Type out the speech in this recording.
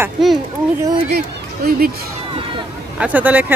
ওই বিচ। আচ্ছা তাহলে।